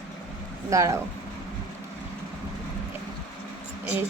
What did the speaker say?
দাঁড়াও, এই।